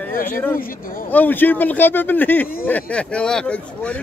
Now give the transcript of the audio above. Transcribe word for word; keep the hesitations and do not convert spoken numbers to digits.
أو شي من الغابة باللي.